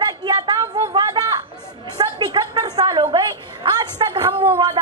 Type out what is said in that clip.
किया था, वो वादा 71 साल हो गए, आज तक हम वो वादा।